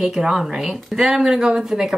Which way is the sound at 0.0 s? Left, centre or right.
Centre.